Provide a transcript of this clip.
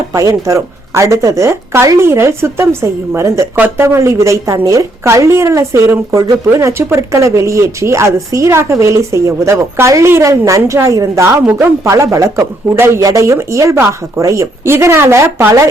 பயன் தரும். அடுத்தது கல்லீரல் சுத்தம் செய்யும் மருந்து. கொத்தமல்லி விதை தண்ணீர் கல்லீரல சேரும் கொழுப்பு நச்சுப்பொருட்களை வெளியேற்றி அது சீராக வேலை செய்ய உதவும். கல்லீரல் நன்றா இருந்தா முகம் பளபளக்கும், உடல் எடையும் இயல்பாக குறையும். இதனால பலர்